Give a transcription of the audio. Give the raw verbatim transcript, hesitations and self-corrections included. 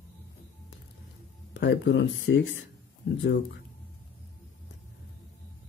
Five গুণন six যোগ।